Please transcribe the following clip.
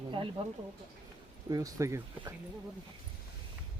ಅಲ್ಲಿ ಬಂದು. ವ್ಯವಸ್ಥೆಗೆ.